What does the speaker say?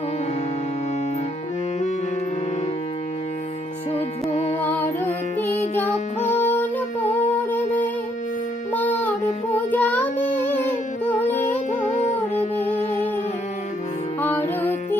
শুধু আরতি যখন করবে, মার পূজা দীপ তুলে ধরবে। আরতি।